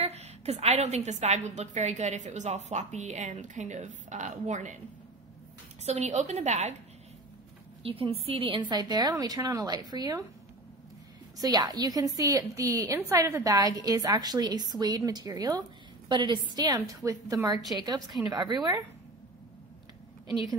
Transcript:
Because I don't think this bag would look very good if it was all floppy and kind of worn in. So when you open the bag, you can see the inside there. Let me turn on a light for you. So yeah, you can see the inside of the bag is actually a suede material, but it is stamped with the Marc Jacobs kind of everywhere. And you can